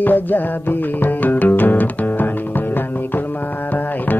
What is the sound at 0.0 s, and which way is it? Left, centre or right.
Music, left.